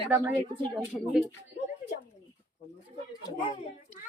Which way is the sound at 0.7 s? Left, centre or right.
Centre.